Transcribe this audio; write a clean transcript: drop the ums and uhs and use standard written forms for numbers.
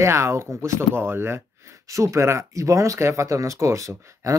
Leao con questo gol supera i bonus che aveva fatto l'anno scorso. L'anno